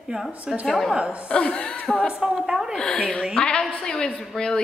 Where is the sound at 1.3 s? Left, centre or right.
Left.